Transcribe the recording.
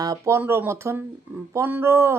15 মতন, 15।